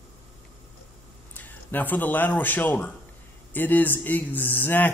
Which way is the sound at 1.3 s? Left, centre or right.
Left.